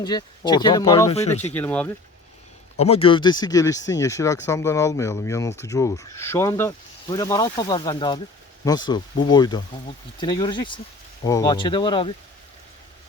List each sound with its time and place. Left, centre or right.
0.0 s speech: centre
1.1 s speech: left
1.5 s speech: centre
2.7 s speech: centre